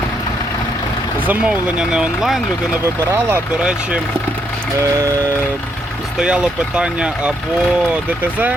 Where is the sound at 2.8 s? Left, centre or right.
Right.